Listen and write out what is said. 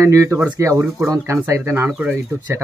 New ಯೂಟ್ಯೂಬರ್ಸ್ಗೆ ಅವ್ರಿಗೂ ಕೂಡ ಒಂದು ಕನಸಾಗಿರುತ್ತೆ, ನಾನು ಕೂಡ ಯೂಟ್ಯೂಬ್ ಸೆಟಪ್.